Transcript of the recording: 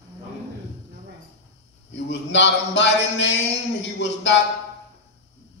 He was not a mighty name. He was not